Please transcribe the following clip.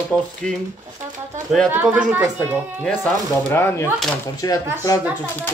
Kotowskim. To ja tylko wyrzucę z tego. Nie sam? Dobra, nie wtrącam się. Ja tu sprawdzę, czy wszystko.